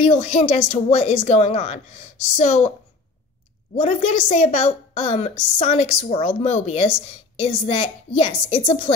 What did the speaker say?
Real hint as to what is going on. So, what I've got to say about Sonic's world, Mobius, is that, yes, it's a